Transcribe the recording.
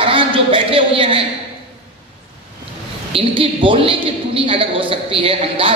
जो बैठे हुए हैं, इनकी बोलने की ट्यूनिंग अलग हो सकती है, अंदाज।